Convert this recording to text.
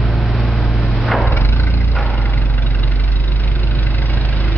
(no speech)